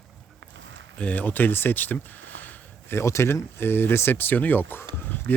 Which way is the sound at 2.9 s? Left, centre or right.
Left.